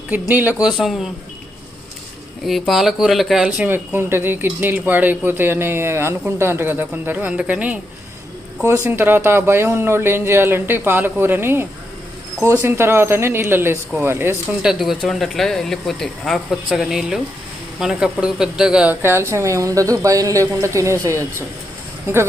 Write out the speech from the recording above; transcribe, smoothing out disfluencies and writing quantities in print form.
కిడ్నీల కోసం ఈ పాలకూరల కాల్షియం ఎక్కువ ఉంటుంది, కిడ్నీలు పాడైపోతాయి అని అనుకుంటారు కదా కొందరు. అందుకని కోసిన తర్వాత ఆ భయం ఉన్నోళ్ళు ఏం చేయాలంటే ఈ పాలకూరని కోసిన తర్వాతనే నీళ్ళల్లో వేసుకోవాలి. వేసుకుంటే అది చూడండి అట్లా వెళ్ళిపోతాయి ఆకుపచ్చగా నీళ్ళు. మనకప్పుడు పెద్దగా కాల్షియం ఏమి ఉండదు, భయం లేకుండా తినేసేయచ్చు. ఇంకా.